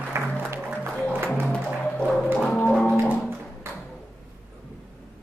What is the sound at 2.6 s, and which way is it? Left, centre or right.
Music, centre.